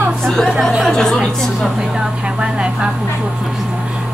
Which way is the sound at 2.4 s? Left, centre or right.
Centre.